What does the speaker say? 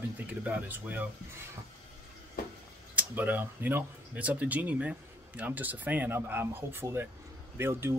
Been thinking about as well. But you know, it's up to Genie, man. You know, I'm just a fan. I'm hopeful that they'll do